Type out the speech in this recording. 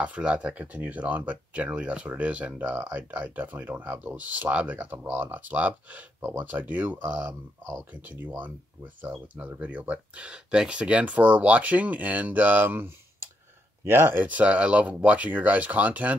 After that, that continues it on, but generally that's what it is. And I definitely don't have those slabbed. I got them raw, not slabbed. But once I do, I'll continue on with another video. But thanks again for watching. And yeah, it's I love watching your guys' content.